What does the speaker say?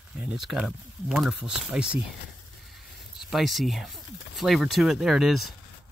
And it's got a wonderful spicy, spicy flavor to it. There it is.